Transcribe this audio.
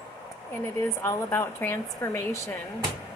And it is all about transformation.